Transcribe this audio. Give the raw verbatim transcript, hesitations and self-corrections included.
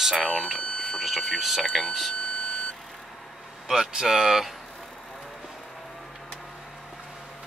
Sound for just a few seconds. But, uh,